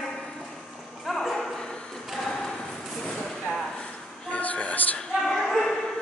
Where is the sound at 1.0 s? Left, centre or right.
Centre.